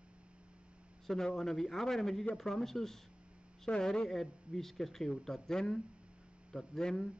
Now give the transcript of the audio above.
Så når vi arbejder med de der promises, så er det, at vi skal skrive .then, .then.